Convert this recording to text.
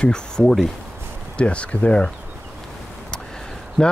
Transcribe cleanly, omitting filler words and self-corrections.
240 disc there.